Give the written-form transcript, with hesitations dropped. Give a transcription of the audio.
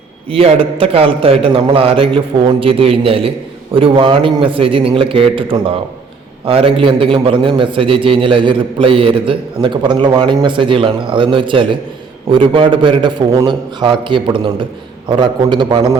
ഈ അടുത്ത കാലത്തായിട്ട് നമ്മൾ ആരെങ്കിലും ഫോൺ ചെയ്ത് കഴിഞ്ഞാൽ ഒരു വാർണിംഗ് മെസ്സേജ് നിങ്ങൾ കേട്ടിട്ടുണ്ടാകും. ആരെങ്കിലും എന്തെങ്കിലും പറഞ്ഞ് മെസ്സേജ് അയച്ചു കഴിഞ്ഞാൽ അതിൽ റിപ്ലൈ ചെയ്യരുത് എന്നൊക്കെ പറഞ്ഞുള്ള വാർണിംഗ് മെസ്സേജുകളാണ്. അതെന്ന് വെച്ചാൽ ഒരുപാട് പേരുടെ ഫോണ് ഹാക്ക് ചെയ്യപ്പെടുന്നുണ്ട്, അവരുടെ അക്കൗണ്ടിൽ നിന്ന് പണം.